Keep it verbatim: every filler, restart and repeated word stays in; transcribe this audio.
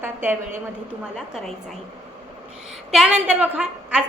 त्या वेळेमध्ये तुम्हाला करायचं आहे. त्यानंतर बघा, आज.